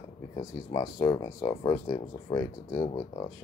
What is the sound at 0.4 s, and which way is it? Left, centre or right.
Speech, centre.